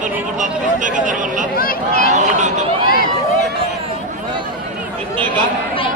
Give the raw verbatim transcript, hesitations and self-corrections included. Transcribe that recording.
Robot जातो, दिसतोय का सर्वांना? दिसतोय का?